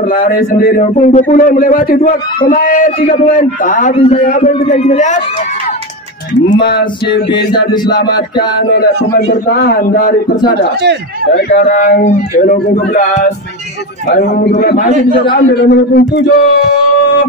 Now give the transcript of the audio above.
Berlari sendiri, nomor 20 melewati dua pemain, tiga pemain, tapi saya apa yang terjadi kita lihat masih bisa diselamatkan oleh pemain bertahan dari Persada. Sekarang nomor 12, nomor 12 masih bisa diambil oleh nomor 7.